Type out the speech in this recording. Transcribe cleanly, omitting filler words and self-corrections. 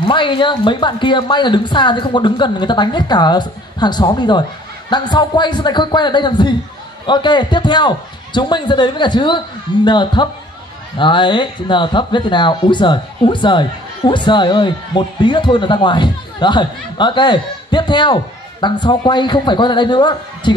May nhá, mấy bạn kia may là đứng xa chứ không có đứng gần người ta đánh hết cả hàng xóm đi rồi. Đằng sau quay sao lại không quay lại đây làm gì? Ok, tiếp theo chúng mình sẽ đến với cả chữ N thấp. Đấy, chữ N thấp viết thế nào? Úi giời, úi giời, úi giời ơi, một tí nữa thôi là ra ngoài. Rồi, ok, tiếp theo đằng sau quay không phải quay lại đây nữa, chỉ.